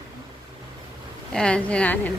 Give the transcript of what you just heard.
Yan, si nanay.